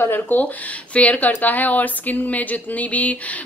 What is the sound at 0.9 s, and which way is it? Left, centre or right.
A woman's voice, left.